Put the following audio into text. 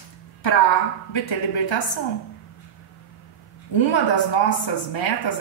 Para obter libertação. Uma das nossas metas.